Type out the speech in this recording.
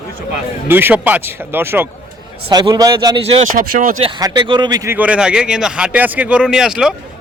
205। দর্শক, সাইফুল ভাই জানি যে সবসময় হচ্ছে হাটে গরু বিক্রি করে থাকে, কিন্তু হাটে আজকে গরু নিয়ে আসলো।